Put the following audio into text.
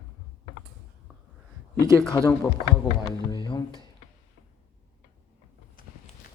이게 가정법 과거 완료의 형태.